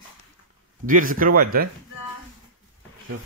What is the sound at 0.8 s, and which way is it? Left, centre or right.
Speech, right.